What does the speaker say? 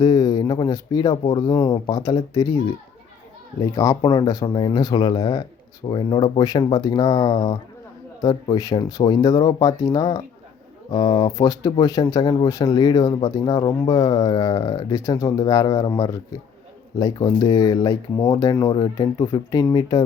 இன்னும் கொஞ்சம் ஸ்பீடாக போகிறதும் பார்த்தாலே தெரியுது. லைக் ஆப்போனண்ட்டை சொன்னேன், என்ன சொல்லலை. ஸோ என்னோடய பொசிஷன் பார்த்தீங்கன்னா third position. So இந்த தடவை பார்த்தீங்கன்னா first position, second position lead வந்து பார்த்திங்கன்னா ரொம்ப டிஸ்டன்ஸ் வந்து வேறு வேறு மாதிரி இருக்குது. லைக் வந்து லைக் மோர் தென் ஒரு 10 to 15 metre.